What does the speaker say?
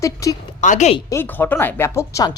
ঠিক আগেই এই ঘটনায় ব্যাপক চাঞ্চল্য।